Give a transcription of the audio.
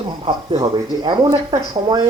ভাবতে হবে যে এমন একটা সময়ে।